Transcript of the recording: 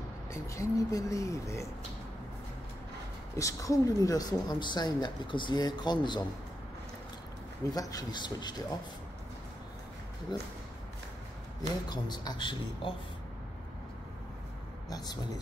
And can you believe it? It's cooler than you'd have thought. I'm saying that because the aircon's on. We've actually switched it off. Look, the aircon's actually off. That's when it's